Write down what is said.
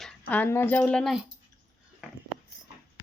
अण्णा जेवला नाही.